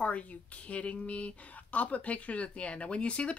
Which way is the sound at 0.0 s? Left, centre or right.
Left.